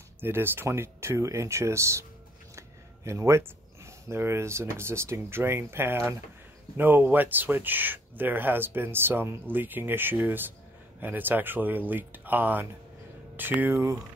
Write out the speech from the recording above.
It is 22 inches in width. There is an existing drain pan, no wet switch. There has been some leaking issues, and it's actually leaked on to